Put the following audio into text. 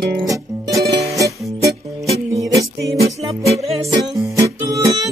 Mi destino es la pobreza.